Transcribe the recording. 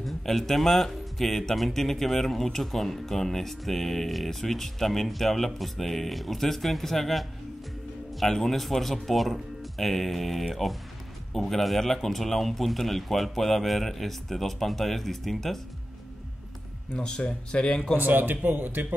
El tema que también tiene que ver mucho con este Switch, también te habla pues de... ¿Ustedes creen que se haga algún esfuerzo por upgradear la consola a un punto en el cual pueda haber dos pantallas distintas? No sé, sería incómodo. O sea, tipo.